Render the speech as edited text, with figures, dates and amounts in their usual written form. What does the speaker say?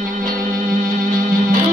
(no speech)